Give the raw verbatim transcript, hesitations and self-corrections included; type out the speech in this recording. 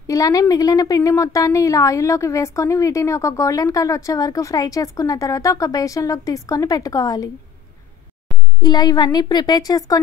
ఇలానే మిగిలిన పిండి మొత్తాన్ని ఇలా ఆయిల్లోకి వేసుకొని వీటిని ఒక గోల్డెన్ కలర్ వచ్చే వరకు ఫ్రై చేసుకున్న తర్వాత ఒక బేషన్లోకి తీసుకొని పెట్టుకోవాలి. ఇలా ఇవన్నీ ప్రిపేర్ చేసుకొని.